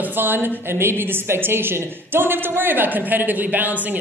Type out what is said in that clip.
Fun and maybe the spectation. Don't have to worry about competitively balancing it.